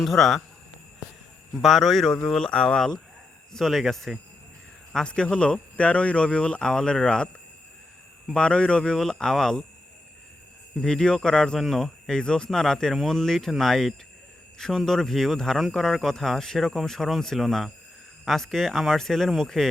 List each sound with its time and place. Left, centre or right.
0.0 s speech: centre
1.6 s a man's voice: centre
3.5 s a man's voice: centre
8.3 s a man's voice: centre
10.8 s a man's voice: centre